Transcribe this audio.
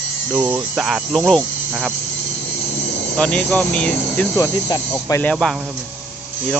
ดูสะอาดโล่งๆนะครับ ตอนนี้ก็มีชิ้นส่วนที่ตัดออกไปแล้วบ้างแล้วครับมี